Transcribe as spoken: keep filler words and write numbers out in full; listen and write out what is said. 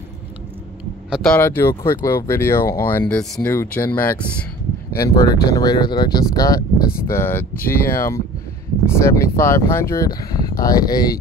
I thought I'd do a quick little video on this new GenMax inverter generator that I just got. It's the G M seventy-five hundred I A.